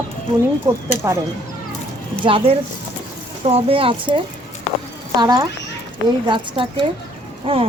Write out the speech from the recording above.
Pruning করতে পারেন। যাদের টবে আছে তারা এই গাছটাকে, হ্যাঁ।